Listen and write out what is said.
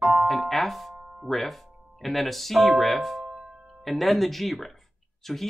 an F riff, and then a C riff, and then the G riff. So he